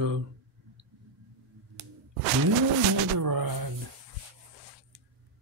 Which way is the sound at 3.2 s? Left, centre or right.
Right.